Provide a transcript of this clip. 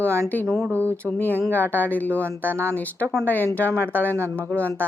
Aunty ನೋಡು ಚುಮ್ಮಿ ಹೆಂಗೆ ಆಟ ಆಡಿದ್ಲು ಅಂತ, ನಾನು ಇಷ್ಟಕೊಂಡ ಎಂಜಾಯ್ ಮಾಡ್ತಾಳೆ ನನ್ನ ಮಗಳು ಅಂತ.